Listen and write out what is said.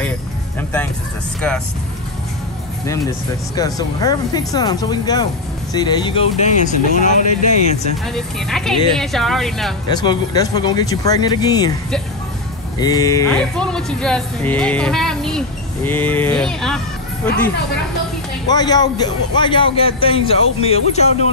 Them things is disgusting. Them is disgusting. So hurry up and pick some so we can go. See, there you go dancing, doing all that dancing. I'm just kidding. I can't dance, y'all already know. That's what gonna get you pregnant again. Yeah. I ain't fooling with you, Justin. Yeah. You ain't gonna have me. Yeah. Yeah. I don't know, but I'm low-key thinking. Why y'all got things of oatmeal? What y'all doing?